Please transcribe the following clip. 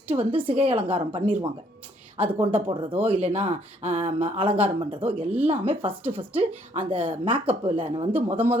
வந்து சிகை அலங்காரம் பண்ணிடுவாங்க. அது கொண்டை போடுறதோ இல்லைன்னா அலங்காரம் பண்ணுறதோ எல்லாமே ஃபஸ்ட்டு அந்த மேக்கப்பில் வந்து.